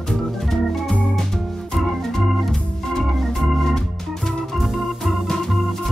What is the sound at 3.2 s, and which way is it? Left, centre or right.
Organ, centre.